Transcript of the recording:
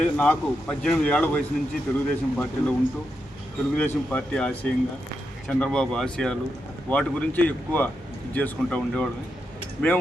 నాకు 18 ఏళ్ల వయసు నుంచి తెలుగుదేశం పార్టీలో ఉంటూ తెలుగుదేశం పార్టీ ఆశయంగా చంద్రబాబు ఆశయాలు వాటి గురించి ఎక్కువ ఇది చేసుకుంటూ ఉండేవాళ్ళం మేము.